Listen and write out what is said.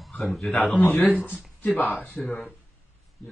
我觉得大家都好。你觉得这把谁能？